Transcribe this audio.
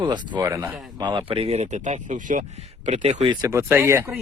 Була створена. Мала перевірити так, що все притихується, бо це є.